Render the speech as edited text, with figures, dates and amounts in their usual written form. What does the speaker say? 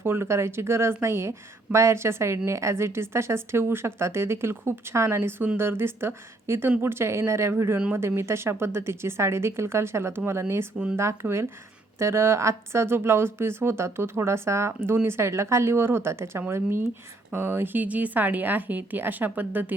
Fold करायची गरज नाही आहे. बाहेरच्या साईडने as it is तशाच ठेवू शकता, ते देखील खूप छान आणि सुंदर दिसतं. इथून पुढच्या येणाऱ्या व्हिडिओमध्ये मी तशा पद्धतीची साडी देखील कलशाला तुम्हाला नेसवून दाखवेल. तर आजचा जो ब्लाऊज पीस होता तो थोडासा दोन्ही साईडला खालीवर होता, त्याच्यामुळे मी ही जी साडी आहे ती अशा पद्धतीने.